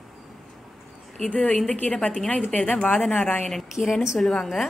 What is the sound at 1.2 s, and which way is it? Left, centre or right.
Speech, left.